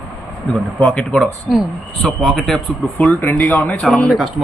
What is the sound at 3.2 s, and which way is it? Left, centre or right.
Speech, left.